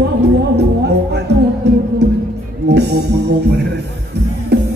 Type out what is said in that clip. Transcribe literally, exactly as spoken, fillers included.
หัวหัว งงไหม ตูดตูดตูด งงงงงงเลย